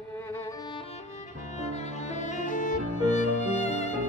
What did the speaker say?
(no speech)